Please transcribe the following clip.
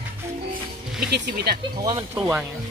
ไม่คิดชีวิตอะเพราะว่ามันกลัวไง